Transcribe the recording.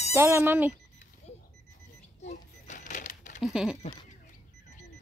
Dale, mami.